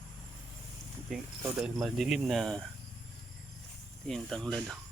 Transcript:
Ito dahil madilim na. Ito yung tanglad.